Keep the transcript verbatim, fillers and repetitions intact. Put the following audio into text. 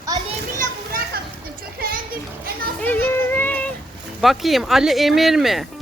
Ali Emir'le Buğra kapıştı. Çünkü en düşük, en az. Bakayım Ali Emir mi?